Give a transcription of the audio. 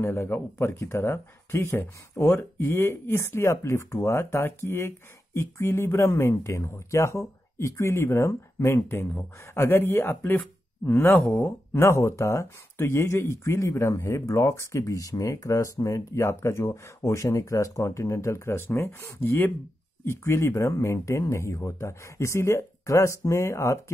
लगा ऊपर की तरफ, ठीक है। और ये इसलिए अपलिफ्ट हुआ ताकि एक इक्विलिब्रियम मेंटेन हो। क्या हो? इक्विलिब्रियम मेंटेन हो। अगर ये अपलिफ्ट न होता तो ये जो इक्विलिब्रियम है ब्लॉक्स के बीच में, क्रस्ट में या आपका जो oceanic crust, continental crust में, ये इक्विलिब्रियम मेंटेन नहीं होता। इसीलिए क्रस्ट में आपके।